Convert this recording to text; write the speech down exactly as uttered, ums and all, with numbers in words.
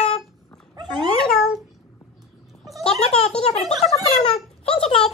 Hallo. Ik heb net de video voor de TikTok opgenomen. Vind je het leuk?